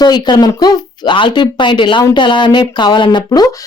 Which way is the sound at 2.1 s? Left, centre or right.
Left.